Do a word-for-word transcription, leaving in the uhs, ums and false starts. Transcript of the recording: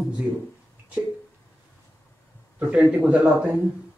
zero. ठीक, तो ten T को उधर लाते हैं।